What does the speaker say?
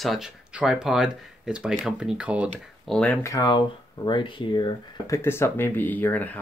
Such tripod. It's by a company called Lamkow right here. I picked this up maybe a year and a half.